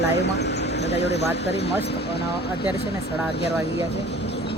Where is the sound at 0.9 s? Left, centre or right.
Left.